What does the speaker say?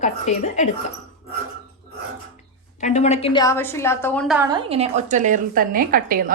Cut ചെയ്ത് എടുക്കാം. രണ്ട് മടക്കിന്റെ ആവശ്യമില്ലാത്ത കൊണ്ടാണ് ഇങ്ങനെ ഒറ്റ ലെയറിൽ തന്നെ കട്ട് ചെയ്യുന്നത്.